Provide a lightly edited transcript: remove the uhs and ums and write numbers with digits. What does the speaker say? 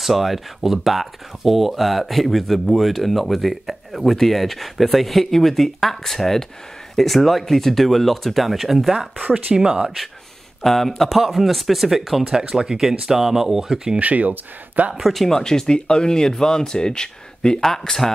Side or the back, or hit you with the wood and not with the edge. But if they hit you with the axe head, it's likely to do a lot of damage. And that pretty much, apart from the specific context like against armour or hooking shields, that pretty much is the only advantage the axe